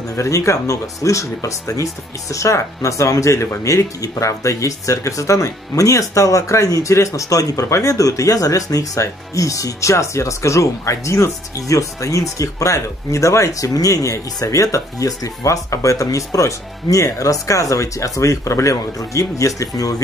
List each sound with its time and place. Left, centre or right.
0.1 s speech: left